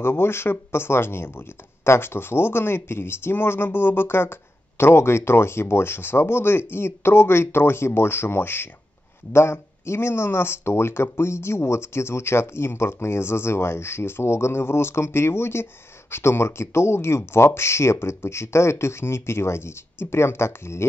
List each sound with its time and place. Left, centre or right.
0.0 s speech: left